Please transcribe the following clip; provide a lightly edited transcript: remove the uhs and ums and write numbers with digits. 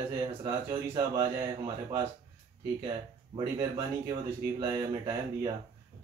जैसे हसरात चौधरी साहब आ जाए हमारे पास, ठीक है, बड़ी मेहरबानी के वो तशरीफ़ लाए, हमें टाइम दिया।